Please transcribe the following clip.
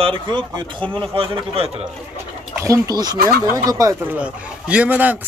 Ko'p, tuxumini foizini ko'paytiradi. Tuxum tug'ishni ham demak ko'paytiriladi. Yemidan.